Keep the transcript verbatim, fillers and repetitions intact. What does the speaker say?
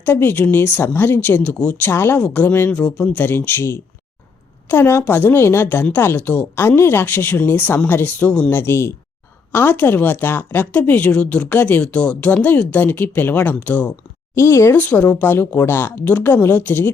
రక్తబీజుణ్ణి సంహరించేందుకు చాలా ఉగ్రమైన రూపం ధరించి తన పదునైన దంతాలతో అన్ని రాక్షసుల్ని సంహరిస్తూ ఉన్నది. ఆ తరువాత రక్తబీజుడు దుర్గాదేవితో ద్వంద్వ యుద్ధానికి పిలవడంతో ఈ ఏడు స్వరూపాలు కూడా దుర్గమ్మలో తిరిగి.